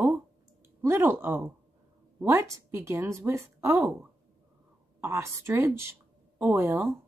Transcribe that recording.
O, little o. What begins with O? Ostrich, oil,